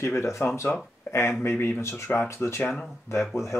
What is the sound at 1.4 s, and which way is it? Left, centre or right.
Speech, left.